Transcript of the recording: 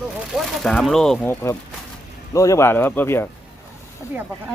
3 โล 6 ครับ โลจักบาทเหรอครับป้าเพีย ป้าเพียบอก